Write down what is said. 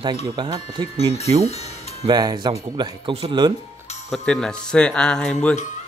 Thanh yêu ca hát và thích nghiên cứu về dòng cục đẩy công suất lớn có tên là CA20.